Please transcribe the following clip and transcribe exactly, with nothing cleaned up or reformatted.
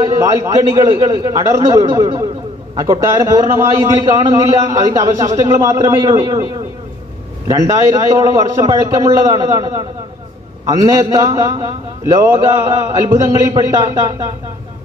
ബാൽക്കണികൾ അടർന്നു വീണു. ആ കൊട്ടാരം പൂർണ്ണമായി ഇതിൽ കാണുന്നില്ല, അതിന്റെ അവശിഷ്ടങ്ങൾ മാത്രമേ ഉള്ളൂ. രണ്ടായിരത്തോളം വർഷം പഴക്കമുള്ളതാണ്. അന്നേത്ത ലോക അത്ഭുതങ്ങളിൽപ്പെട്ട.